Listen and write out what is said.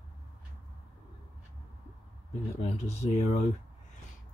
Bring that round to 0.